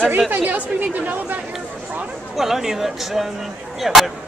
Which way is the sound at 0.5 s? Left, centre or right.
Right.